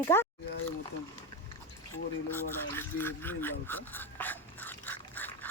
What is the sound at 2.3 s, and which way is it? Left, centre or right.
Speech, centre.